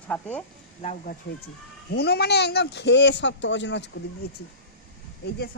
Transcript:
ছাতে লাউ গাছ হয়েছে, হুনো মানে একদম খেয়ে সব তছনছ করে দিয়েছে। এই যে।